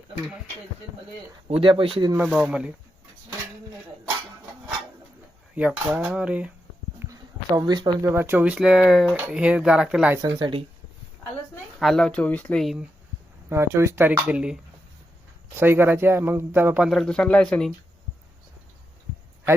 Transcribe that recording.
उद्या पैसे देईन मग भाऊ मला. यका रे, 26 पासून बाबा 24ले हे जा लागते लायसनसाठी. आलंच नाही. आलं, 24ले येईन. हा, 24 तारीख दिली, सही करायची आहे. मग 15 दिवसांनी लायसन येईन.